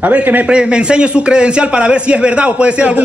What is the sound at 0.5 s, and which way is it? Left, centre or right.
A man's voice, centre.